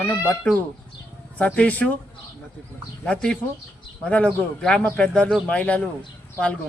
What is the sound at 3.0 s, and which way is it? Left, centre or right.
Speech, centre.